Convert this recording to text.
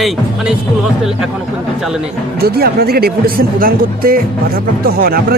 নেই, মানে school hostel এখনও কিন্তু চালু নেই। যদি আপনাদেরকে ডেপুটেশন প্রদান করতে বাধাপ্রাপ্ত হন, আপনারা